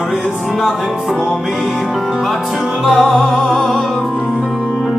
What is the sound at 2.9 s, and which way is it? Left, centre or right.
Music, centre.